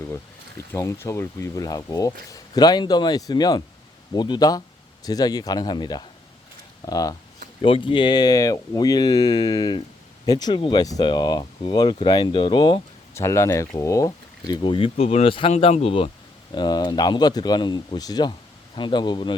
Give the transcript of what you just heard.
그리고 이 경첩을 구입을 하고 그라인더만 있으면 모두 다 제작이 가능합니다. 여기에 오일 배출구가 있어요. 그걸 그라인더로 잘라내고, 그리고 윗부분을 상단 부분, 나무가 들어가는 곳이죠. 상단 부분을.